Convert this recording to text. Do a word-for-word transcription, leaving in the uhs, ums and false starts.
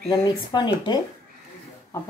இதை மிக்ஸ் பண்ணிவிட்டு.